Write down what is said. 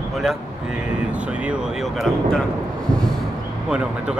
Hola, soy Diego Caramuta. Bueno, me toca